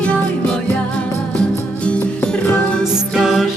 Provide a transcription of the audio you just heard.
Й моя. Розкажи.